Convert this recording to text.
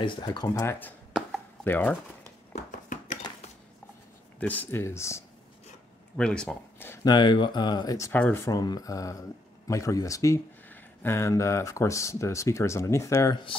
How compact they are. This is really small. Now, it's powered from micro USB, and of course the speaker is underneath there.